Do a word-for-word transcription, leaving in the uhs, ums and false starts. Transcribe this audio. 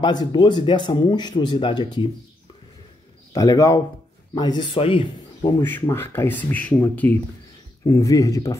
Base doze dessa monstruosidade aqui. Tá legal? Mas isso aí, vamos marcar esse bichinho aqui, um verde, para